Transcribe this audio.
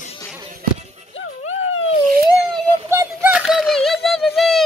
You forgot to drop something. It's not for me.